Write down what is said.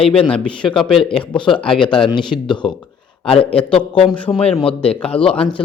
চাইবে না বিশ্বকাপের এক বছর আগে তারা নিষিদ্ধ হোক। আর এত কম সময়ের মধ্যে কার্লো।